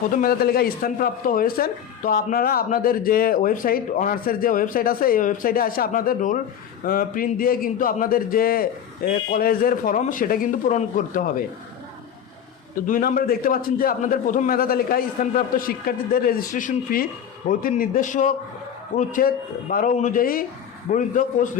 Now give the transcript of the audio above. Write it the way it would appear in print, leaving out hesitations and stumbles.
প্রথম মেধা তালিকায় স্থানপ্রাপ্ত হয়েছেন, তো আপনারা আপনাদের যে ওয়েবসাইট, অনার্সের যে ওয়েবসাইট আছে, এই ওয়েবসাইটে এসে আপনাদের রোল প্রিন্ট দিয়ে কিন্তু আপনাদের যে কলেজের ফর্ম সেটা কিন্তু পূরণ করতে হবে। তো 2 নম্বরে দেখতে পাচ্ছেন যে আপনাদের প্রথম মেধা তালিকায় স্থানপ্রাপ্ত শিক্ষার্থীদের রেজিস্ট্রেশন ফি ভর্তির নির্দেশক অনুচ্ছেদ 12 অনুযায়ী বর্ণিত কোর্স।